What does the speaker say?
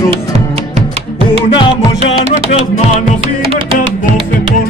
Unamos ya nuestras manos y nuestras voces por